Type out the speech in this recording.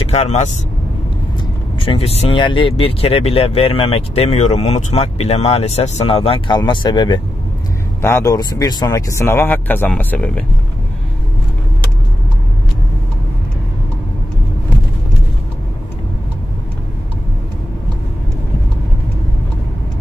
Çıkarmaz. Çünkü sinyali bir kere bile vermemek demiyorum, unutmak bile maalesef sınavdan kalma sebebi. Daha doğrusu bir sonraki sınava hak kazanma sebebi.